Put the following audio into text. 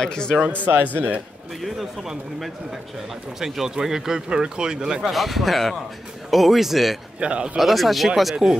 Like, it's the wrong size, isn't it? No, you know there's someone in the medicine lecture, like from St. John's, wearing a GoPro recording the lecture. Yeah. Oh, is it? Yeah. Oh, that's actually quite cool.